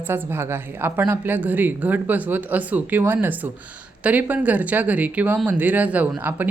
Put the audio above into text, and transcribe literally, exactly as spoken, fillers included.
भाग आहे. आपण आपल्या घरी घट बसवत असू किंवा नसू, तरी पण घरच्या घरी किंवा मंदिरात जाऊन आपण.